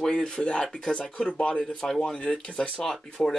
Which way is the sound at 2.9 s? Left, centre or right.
Centre.